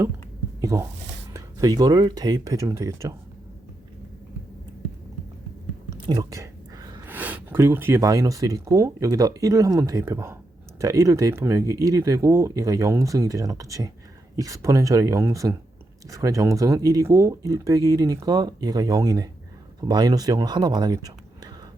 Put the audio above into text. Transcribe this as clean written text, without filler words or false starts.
이거. 그래서 이거를 대입해주면 되겠죠? 이렇게. 그리고 뒤에 마이너스 1 있고 여기다 1을 한번 대입해봐. 자, 1을 대입하면 여기 1이 되고 얘가 0승이 되잖아. 그치? exponential의 0승. exponential 0승은 1이고 1 빼기 1이니까 얘가 0이네. 마이너스 0을 하나 만하겠죠.